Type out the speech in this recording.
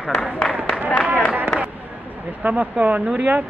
Gracias. Estamos con Nuria.